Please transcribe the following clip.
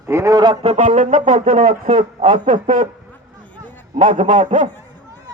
তিনিও রাখতে পারলেন না, বল চলে যাচ্ছে আস্তে আস্তে মাঝ মাঠে।